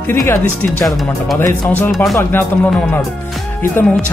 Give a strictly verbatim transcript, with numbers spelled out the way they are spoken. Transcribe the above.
తిరిగి అధిష్ఠించాడు అనమాట. పదహైదు సంవత్సరాల పాటు అజ్ఞాతంలోనే ఉన్నాడు. ఇతను.